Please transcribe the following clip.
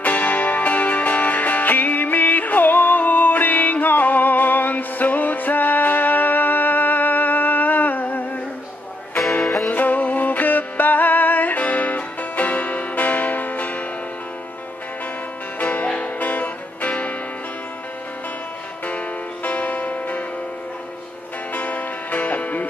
Keep me holding on so tight. Hello, goodbye. I've been